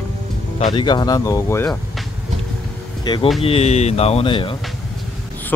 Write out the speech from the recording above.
다리가 하나 나오고요. 계곡이 나오네요.